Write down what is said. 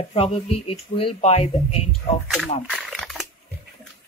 Probably it will by the end of the month.